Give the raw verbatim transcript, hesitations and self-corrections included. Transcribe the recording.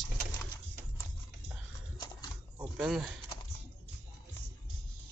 Open.